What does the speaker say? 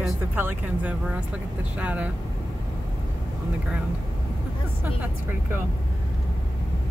There's the pelicans over us. Look at the shadow on the ground. That's neat. That's pretty cool.